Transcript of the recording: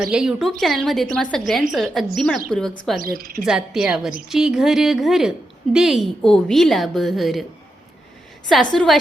या यूट्यूब चॅनलमध्ये तुम्हा सगळ्यांचं अगदी मनपूर्वक स्वागत. जात्यावरची घर घर देई ओवीला बहर. सासूरवाशी.